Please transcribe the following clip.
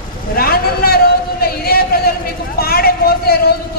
రానున్న రోజుల్లో ఇదే ప్రజలు మీకు పాడే పోసే రోజు.